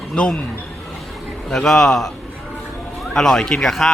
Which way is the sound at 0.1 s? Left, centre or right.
Centre.